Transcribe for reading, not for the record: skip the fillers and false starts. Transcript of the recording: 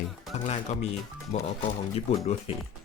ข้างล่างก็มีมอกของญี่ปุ่นด้วย